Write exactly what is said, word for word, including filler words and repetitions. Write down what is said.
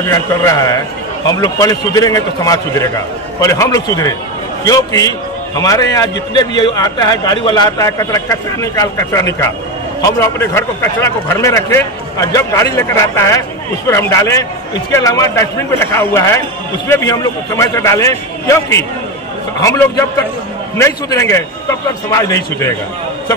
अभियान चल रहा है। हम लोग पहले सुधरेंगे तो समाज सुधरेगा, पहले हम लोग सुधरे, क्योंकि हमारे यहाँ जितने भी आता है गाड़ी वाला आता है, कचरा कचरा निकाल कचरा निकाल। हम लोग अपने घर को कचरा को घर में रखें और जब गाड़ी लेकर आता है उस पर हम डालें। इसके अलावा डस्टबिन पे रखा हुआ है उसमें भी हम लोग समय से डालें, क्योंकि हम लोग जब तक नहीं सुधरेंगे तब तक समाज नहीं सुधरेगा। सब।